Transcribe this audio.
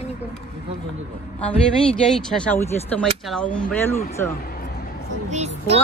Am revenit de aici, așa, uite, stăm aici la o umbreluță. Cu